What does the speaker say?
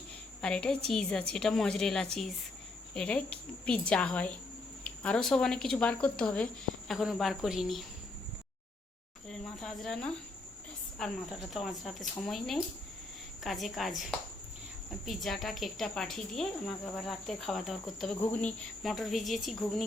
আর এটাই চিজ আছে, এটা মজরেলা চিজ, এটাই পিৎজা হয়। আরও সব অনেক কিছু বার করতে হবে, এখনও বার করিনি। মাথা আঁচড়ানা, আর মাথাটা তো আঁচড়াতে সময় নেই, কাজে কাজ। পিৎজাটা কেকটা পাঠিয়ে দিয়ে আমাকে আবার রাত্রে খাওয়া দাওয়া করতে হবে। ঘুগনি মটর ভিজিয়েছি, ঘুগনি।